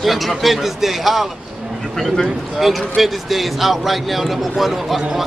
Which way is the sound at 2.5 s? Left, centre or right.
Centre.